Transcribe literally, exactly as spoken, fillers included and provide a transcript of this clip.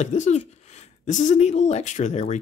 Like this is this is a neat little extra there where you